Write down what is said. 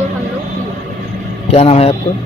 हम लोग किए। क्या नाम है आपका?